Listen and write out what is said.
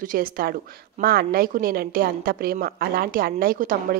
చేస్తాడు. మా అన్నయ్యకు నేనంటే అంత ప్రేమ. అలాంటి అన్నయ్యకు తమ్ముడి.